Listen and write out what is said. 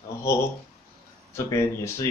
然后这边也是。